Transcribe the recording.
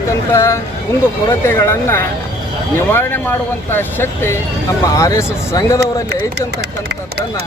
ಒಂದು ಕೊರತೆಗಳನ್ನು ನಿವಾರಣೆ ಮಾಡುವಂಥ ಶಕ್ತಿ ನಮ್ಮ RSS ಸಂಘದವರಲ್ಲಿ ಐತೆ ಅಂತಕ್ಕಂಥದ್ದನ್ನು.